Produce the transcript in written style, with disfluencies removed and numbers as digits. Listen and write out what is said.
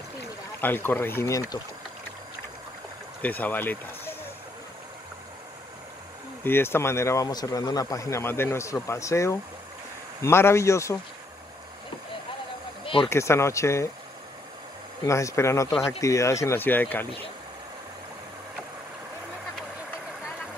Al corregimiento de Zabaletas. Y de esta manera vamos cerrando una página más de nuestro paseo maravilloso, porque esta noche nos esperan otras actividades en la ciudad de Cali.